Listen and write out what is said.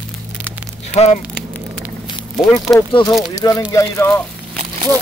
참 먹을 거 없어서 일하는 게 아니라.